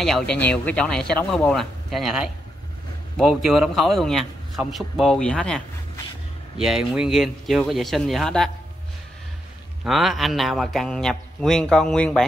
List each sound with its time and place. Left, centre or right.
0.0 s a man's voice: centre
6.6 s a man's voice: centre
9.8 s a man's voice: centre